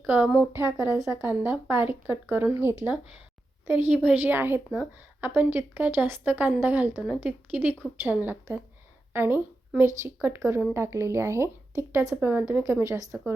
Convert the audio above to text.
मोठ्या आकाराचा कांदा बारीक कट करून घेतला. तर ही भजी आहेत ना, आपण जितका जास्त कांदा घालतो ना तितकी ती खूप छान लागतात. आणि मिरची कट करून टाकलेली आहे. तिखटाचं प्रमाण तुम्ही कमी जास्त करू.